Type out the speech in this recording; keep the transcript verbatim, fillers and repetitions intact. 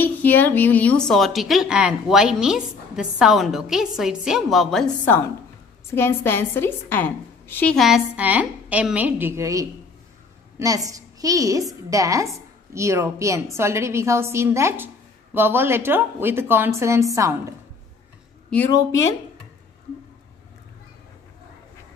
Here we will use article an. Y means the sound, okay? So it's a vowel sound. So hence the answer is an. She has an M A degree. Next, he is dash European. So already we have seen that vowel letter with consonant sound. European.